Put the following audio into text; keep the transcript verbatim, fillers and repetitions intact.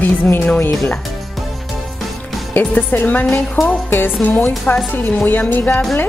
disminuirla. Este es el manejo, que es muy fácil y muy amigable.